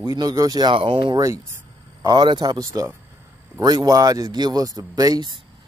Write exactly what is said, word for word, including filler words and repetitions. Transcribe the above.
We negotiate our own rates, all that type of stuff. Great Wide just give us the base.